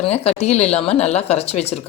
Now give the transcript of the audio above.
கட்டிகள் இல்லாமல் நல்லா கரைச்சி வச்சுருக்கோம்.